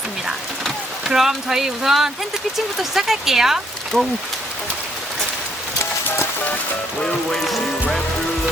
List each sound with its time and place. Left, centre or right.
1.0 s speech: centre
3.9 s speech: centre
5.8 s music: left
7.0 s music: centre